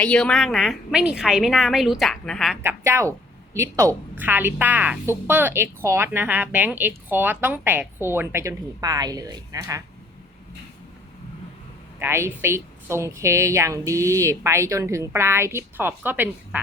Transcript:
เยอะมากนะ ไม่มีใครไม่น่าไม่รู้จักนะคะ กับเจ้าลิโตคาริต้าซูเปอร์เอ็กคอร์นะคะแบงค์เอ็กคอร์ตั้งแต่โคนไปจนถึงปลายเลยนะคะ ไกซิกทรงเคอย่างดี ไปจนถึงปลายทิปท็อปก็เป็น